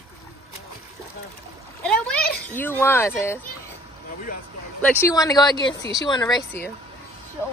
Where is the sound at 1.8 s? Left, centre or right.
Centre.